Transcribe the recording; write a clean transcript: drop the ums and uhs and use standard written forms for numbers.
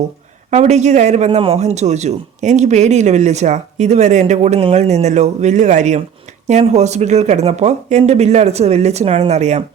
അവിടേക്ക് കയറി വന്ന മോഹൻ ചോദിച്ചു. എനിക്ക് പേടിയില്ല വല്യച്ഛ, ഇതുവരെ എന്റെ കൂടെ നിങ്ങൾ നിന്നല്ലോ, വലിയ കാര്യം. ഞാൻ ഹോസ്പിറ്റലിൽ കിടന്നപ്പോൾ എന്റെ ബില്ലടച്ചത് വല്യച്ഛനാണെന്നറിയാം.